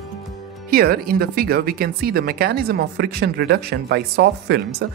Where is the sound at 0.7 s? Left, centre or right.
Right.